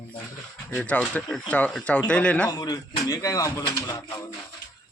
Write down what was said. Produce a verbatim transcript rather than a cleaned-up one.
हे चावते चाव चावता ना.